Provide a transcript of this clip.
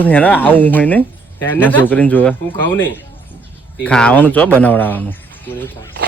હેને આવું હોય ને મારી છોકરીને જોવા. હું ખાઉં નહીં. ખાવાનું ચો બનાવડાવવાનું. હું નહીં ખાઉં.